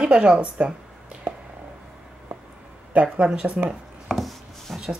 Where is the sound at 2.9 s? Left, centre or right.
Right.